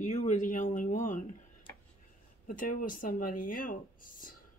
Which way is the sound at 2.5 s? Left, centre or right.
Left.